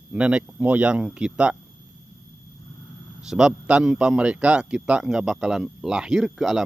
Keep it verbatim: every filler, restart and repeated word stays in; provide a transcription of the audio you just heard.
nenek moyang kita. Sebab tanpa mereka kita nggak bakalan lahir ke alam.